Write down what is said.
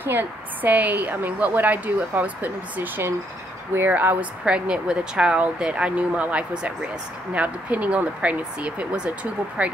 Can't say, I mean, what would I do if I was put in a position where I was pregnant with a child that I knew my life was at risk? Now, depending on the pregnancy, if it was a tubal pregnancy,